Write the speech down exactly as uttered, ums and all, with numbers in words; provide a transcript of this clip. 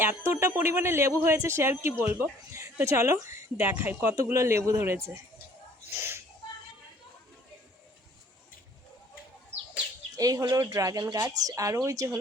এতটা পরিমাণে লেবু হয়েছে সে আর কি বলবো। তো চলো দেখাই কতগুলো লেবু ধরেছে। এই হলো ড্রাগন গাছ, আর ওই যে হলো।